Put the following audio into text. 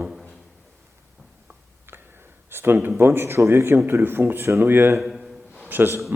Stąd bądź człowiekiem, który funkcjonuje przez